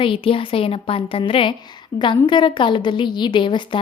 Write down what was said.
ಇತಿಹಾಸ ಏನಪ್ಪ ಅಂತಂದರೆ, ಗಂಗರ ಕಾಲದಲ್ಲಿ ಈ ದೇವಸ್ಥಾನ.